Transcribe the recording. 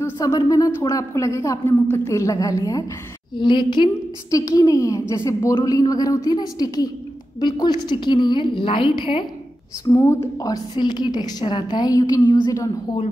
तो समर में ना थोड़ा आपको लगेगा आपने मुंह पे तेल लगा लिया है, लेकिन स्टिकी नहीं है। जैसे बोरोलिन वगैरह होती है ना स्टिकी, बिल्कुल स्टिकी नहीं है, लाइट है, स्मूथ और सिल्की टेक्सचर आता है। You can use it on whole.